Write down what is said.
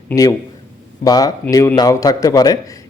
New বা new নাও থাকতে পারে।